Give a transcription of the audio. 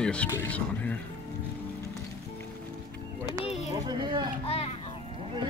Of space on here. Over here.